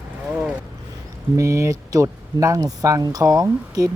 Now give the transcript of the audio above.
มีจุดนั่งสั่งของกิน